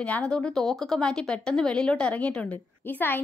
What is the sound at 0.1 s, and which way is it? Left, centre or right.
Speech, centre.